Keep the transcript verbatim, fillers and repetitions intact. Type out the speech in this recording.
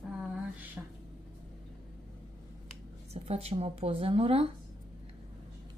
Așa. Să facem o poză, Nora.